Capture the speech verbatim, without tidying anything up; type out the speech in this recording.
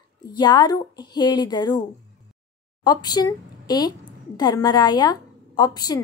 ಯಾರು ಹೇಳಿದರು? Option A Dharmaraya, option.